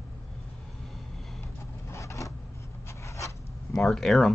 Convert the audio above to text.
Mark Arum.